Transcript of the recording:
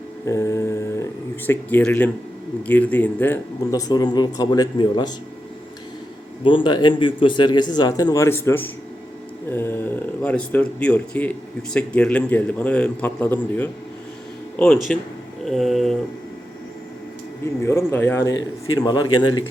Yüksek gerilim girdiğinde bunda sorumluluk kabul etmiyorlar. Bunun da en büyük göstergesi zaten varistör. Varistör diyor ki yüksek gerilim geldi bana ve ben patladım diyor. Onun için bilmiyorum da yani firmalar genellikle